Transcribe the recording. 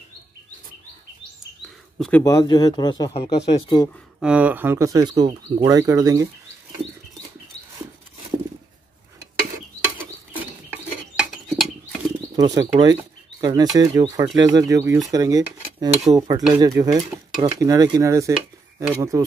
उसके बाद जो है थोड़ा सा हल्का सा इसको गोड़ाई कर देंगे। थोड़ा सा गुड़ाई करने से जो फर्टिलाइज़र जो यूज़ करेंगे तो फर्टिलाइज़र जो है थोड़ा किनारे किनारे से मतलब।